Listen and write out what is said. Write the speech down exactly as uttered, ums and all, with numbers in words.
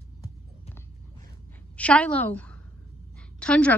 Shiloh. Tundra.